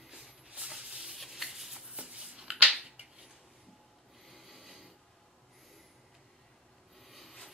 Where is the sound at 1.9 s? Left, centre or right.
Right.